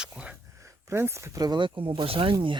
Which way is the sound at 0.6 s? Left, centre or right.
Right.